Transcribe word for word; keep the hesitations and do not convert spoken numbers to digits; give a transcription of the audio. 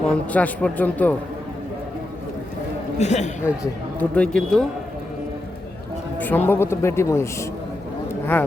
পঞ্চাশ পর্যন্ত। এই যে দুটোই কিন্তু সম্ভবত বেটি মহিষ। হ্যাঁ।